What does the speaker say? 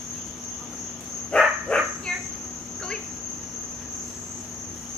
Here. Go here.